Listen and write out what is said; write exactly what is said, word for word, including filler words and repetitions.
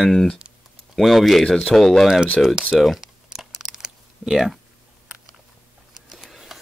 one O V A, so it's a total of eleven episodes, so yeah.